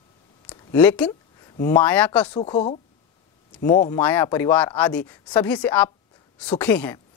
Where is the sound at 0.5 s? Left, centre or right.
Centre.